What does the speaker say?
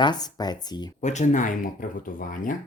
Та спеції. Починаємо приготування.